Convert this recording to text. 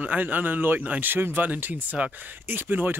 Und allen anderen Leuten einen schönen Valentinstag. Ich bin heute